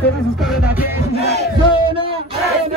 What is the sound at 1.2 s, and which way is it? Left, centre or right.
Battle cry, right.